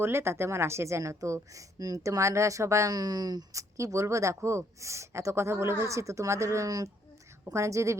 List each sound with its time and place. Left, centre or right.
0.0 s speech: right
2.9 s speech: right
6.7 s speech: right
7.4 s speech: right